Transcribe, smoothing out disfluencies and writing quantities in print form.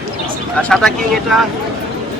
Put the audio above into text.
আর সাদা কিং এটা।